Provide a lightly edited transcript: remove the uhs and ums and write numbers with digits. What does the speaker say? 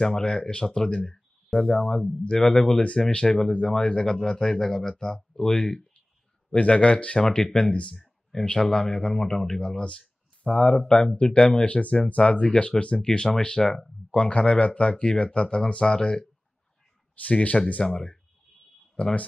আমার 17 দিনে। তাহলে আমার যেভাবে বলেছি আমি সেই বলে যে আমার এই জায়গা ব্যথা, এই জায়গা ব্যথা, ওই ওই জায়গায় সে আমার ট্রিটমেন্ট দিছে। ইনশাল্লাহ আমি এখন মোটামুটি ভালো আছি। Sir time to time এসেছেন, স্যার জিজ্ঞেস করছেন কি সমস্যা, কোনখানে ব্যথা, কি ব্যথা, তখন স্যার চিকিৎসা দিছে আমারে। তখন আমি।